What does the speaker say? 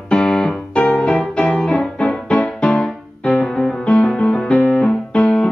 (no speech)